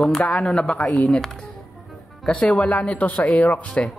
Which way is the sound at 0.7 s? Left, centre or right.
Left.